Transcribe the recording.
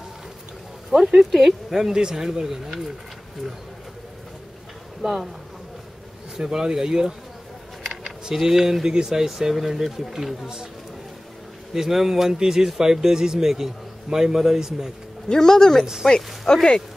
450? Ma'am, this hand work है ना ये पूरा। Wow. इसमें बड़ा दिखाइए जरा। Citizen big size 750 rupees. This ma'am one piece is 5 days is making. My mother is make. Your mother Yes. Wait, okay.